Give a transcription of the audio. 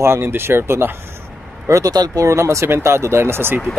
Buhangin, disyerto na. Pero total, puro naman sementado dahil nasa city.